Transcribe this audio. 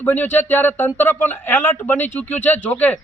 બન્યું છે, ત્યારે તંત્ર પણ એલર્ટ બની ચૂક્યું છે. જોકે